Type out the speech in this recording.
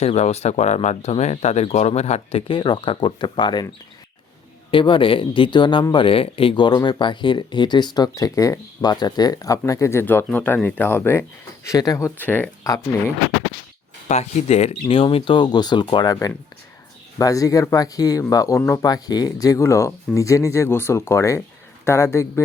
ব্যবস্থা করার মাধ্যমে তাদের গরমের হাত থেকে রক্ষা করতে পারেন। এবারে দ্বিতীয় নাম্বারে এই গরমে পাখির হিট স্ট্রোক থেকে বাঁচাতে আপনাকে যে যত্নটা নিতে হবে সেটা হচ্ছে আপনি পাখিদের নিয়মিত গোসল করাবেন। বাজরিগার পাখি বা অন্য পাখি যেগুলো নিজে নিজে গোসল করে তারা দেখবে।